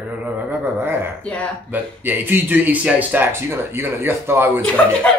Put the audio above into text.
Yeah. But yeah, if you do ECA stacks, your thyroid's gonna get.